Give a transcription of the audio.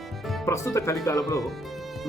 ప్రస్తుత కలికాలంలో.